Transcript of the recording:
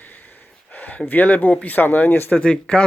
Wiele było pisane, niestety.